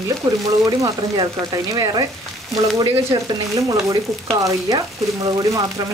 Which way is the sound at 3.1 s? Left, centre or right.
Right.